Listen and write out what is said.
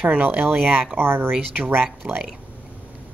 Iliac arteries directly.